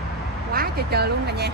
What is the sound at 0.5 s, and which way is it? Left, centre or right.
Speech, right.